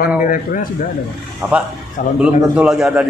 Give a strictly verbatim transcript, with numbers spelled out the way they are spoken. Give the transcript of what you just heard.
Calon direkturnya sudah ada, Pak? Apa? Calon belum tentu lagi ada.